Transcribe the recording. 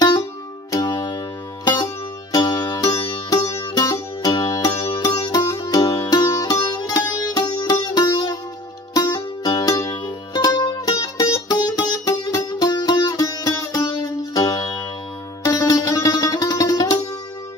(no speech)